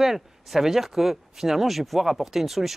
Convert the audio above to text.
Ça veut dire que finalement, je vais pouvoir apporter une solution.